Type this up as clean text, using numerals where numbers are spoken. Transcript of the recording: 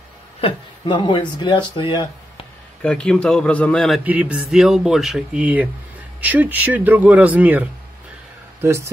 На мой взгляд, что я каким-то образом, наверное, перебздел больше и чуть-чуть другой размер. То есть.